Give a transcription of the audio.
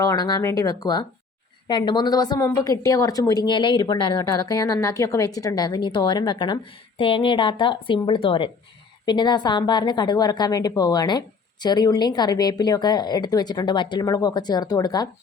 ഉണങ്ങാൻ വേണ്ടി വെക്കുക. 2-3 ദിവസം മുമ്പ് കിട്ടിയ കുറച്ച് മുരിങ്ങയില ഇരിപ്പുണ്ടായിരുന്നു കേട്ടോ. അതൊക്കെ ഞാൻ നന്നാക്കിയൊക്കെ വെച്ചിട്ടുണ്ടായിരുന്നു. ഇനി തോരൻ വെക്കണം, തേങ്ങ ഇടാത്ത സിമ്പിൾ തോരൻ. പിന്നെ ഇതാ സാമ്പാറിന് കടുക് വറക്കാൻ വേണ്ടി പോവുകയാണ്. ചെറിയുള്ളിയും കറിവേപ്പിലയും ഒക്കെ എടുത്ത് വെച്ചിട്ടുണ്ട്. വറ്റൽമുളകും ഒക്കെ ചേർത്ത് കൊടുക്കാം.